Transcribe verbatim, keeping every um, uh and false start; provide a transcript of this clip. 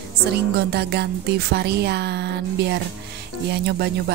Sering gonta-ganti varian biar ya nyoba-nyoba.